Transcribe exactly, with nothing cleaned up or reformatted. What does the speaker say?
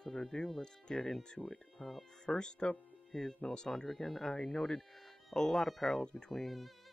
Further ado, let's get into it. Uh, first up is Melisandre again. I noted a lot of parallels between